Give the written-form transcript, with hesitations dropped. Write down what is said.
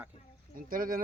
અને તરત.